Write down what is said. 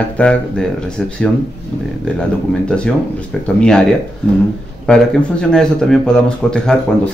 Acta de recepción de la documentación respecto a mi área, para que en función a eso también podamos cotejar cuando.